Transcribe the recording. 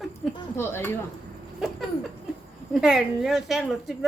ໂພດອາຍຸ แล่นเร็วแซงรถ 10